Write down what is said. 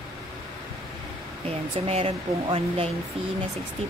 Ayan, so meron pong online fee na 60